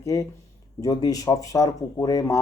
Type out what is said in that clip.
যদি সবসার পুকুরে।